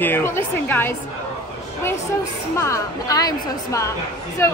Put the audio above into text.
But listen, guys, we're so smart. I'm so smart. So.